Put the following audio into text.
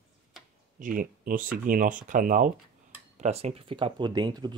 de nos seguir em nosso canal para sempre ficar por dentro dos